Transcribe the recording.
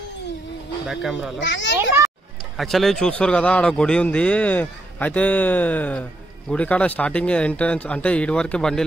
Back కెమెరాలో. Actually చూస్తారు కదా, ఆడ గుడి ఉంది. అయితే గుడి కాడ స్టార్టింగ్ ఎంట్రన్స్ అంటే ఈడి వరకు బండి.